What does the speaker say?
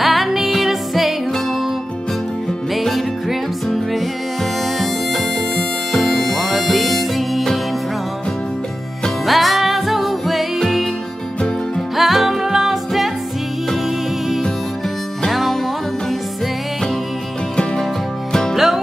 I need a sail made of crimson red. I wanna be seen from miles away. I'm lost at sea and I wanna be saved. Blow.